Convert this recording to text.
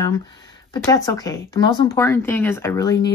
But that's okay. The most important thing is I really need